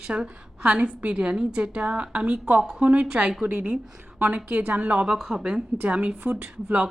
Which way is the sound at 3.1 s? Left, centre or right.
Centre.